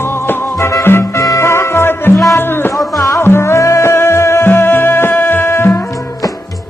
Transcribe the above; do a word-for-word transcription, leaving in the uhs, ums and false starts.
ฟ้าคอยเสียงลั่นเอาสาวเอ๋ย